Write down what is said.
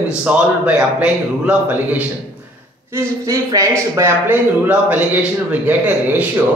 Be solved by applying rule of alligation. See friends, by applying rule of alligation we get a ratio.